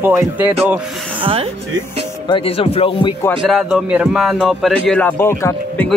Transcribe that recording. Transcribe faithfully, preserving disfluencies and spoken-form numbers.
Entero. ¿Ah? Sí. Porque tienes un flow muy cuadrado, mi hermano, pero yo en la boca vengo.